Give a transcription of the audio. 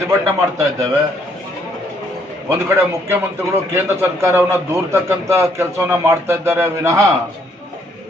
ಪ್ರತಿಭಟನೆ ಮಾಡ್ತಾ ಇದ್ದೇವೆ. ಒಂದು ಕಡೆ ಮುಖ್ಯಮಂತ್ರಿಗಳು ಕೇಂದ್ರ ಸರ್ಕಾರವನ್ನು ದೂರ್ತಕ್ಕಂಥ ಕೆಲಸವನ್ನ ಮಾಡ್ತಾ ಇದ್ದಾರೆ ವಿನಃ.